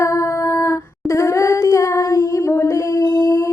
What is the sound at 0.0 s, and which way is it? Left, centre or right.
Humming, left.